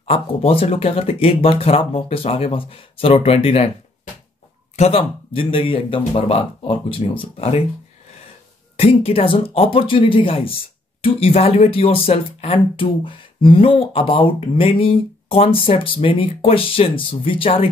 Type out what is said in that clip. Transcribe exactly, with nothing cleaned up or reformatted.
आपको बहुत से लोग क्या करते हैं, एक बार खराब मॉक टेस्ट आगे बस सर वो ट्वेंटी नाइन खत्म, जिंदगी एकदम बर्बाद और कुछ नहीं हो सकता। अरे think it as an opportunity guys to evaluate yourself and to know about many concepts, many questions which are.